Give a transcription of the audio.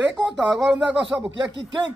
Sem contar. Agora o negócio sabe o que é? Que quem